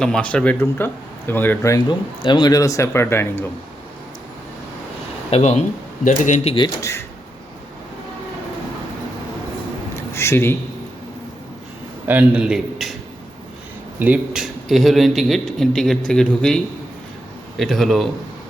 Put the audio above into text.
Master বেডরুমটা এবং এটা ড্রয়িং রুম এবং এটা হলো separate dining room এবং that is entry gate, সিঁড়ি and lift. Lift এ হলো entry gate. Entry gate থেকে ঢুকেই এটা হলো।